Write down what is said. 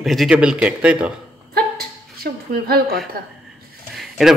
Vegetable cake, তাই তো? হাট, সব ভুলভাল কথা। এটা।